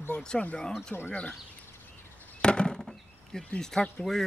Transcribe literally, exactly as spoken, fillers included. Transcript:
About sundown, so I gotta get these tucked away.